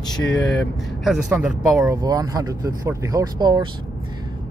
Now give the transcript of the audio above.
Which has a standard power of 140 horsepower.